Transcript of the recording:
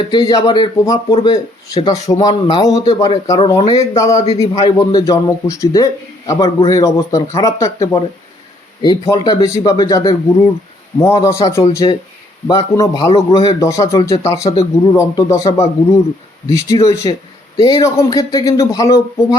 ক্ষেত্রেই যে আবার এর প্রভাব পড়বে সেটা সমান নাও হতে পারে, কারণ অনেক দাদা দিদি ভাই বোনদের জন্মকুষ্ঠিতে আবার গ্রহের অবস্থান খারাপ থাকতে পারে। এই ফলটা বেশি পাবে যাদের গুরুর মহাদশা চলছে বা কোনো ভালো গ্রহের দশা চলছে, তার সাথে গুরুর অন্তর্দশা বা গুরুর দৃষ্টি রয়েছে। তো এই রকম ক্ষেত্রে কিন্তু ভালো প্রভাব।